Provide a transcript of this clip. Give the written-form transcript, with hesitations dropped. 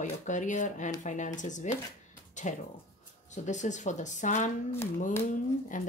Your career and finances with tarot. So this is for the sun, moon, and